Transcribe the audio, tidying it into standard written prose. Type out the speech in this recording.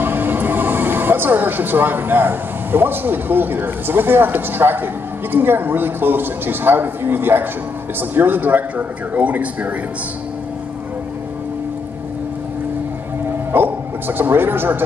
That's our airships arriving now. And what's really cool here is that with ARKit's tracking, you can get really close and choose how to view the action. It's like you're the director of your own experience. Oh, looks like some raiders are